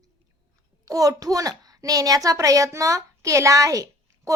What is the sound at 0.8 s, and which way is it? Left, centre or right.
A woman's voice, right.